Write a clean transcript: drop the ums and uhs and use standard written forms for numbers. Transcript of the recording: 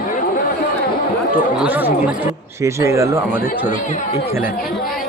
তো অবশেষে কিন্তু শেষ হয়ে গেল আমাদের চড়কের এই খেলাটি।